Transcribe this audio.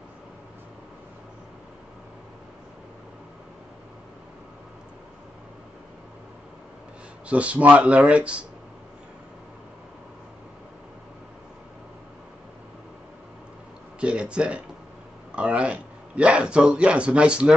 So smart lyrics. Okay, that's it. All right. Yeah, so nice lyrics.